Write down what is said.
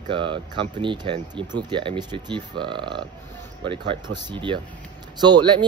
Company can improve their administrative what they call it, procedure. So let me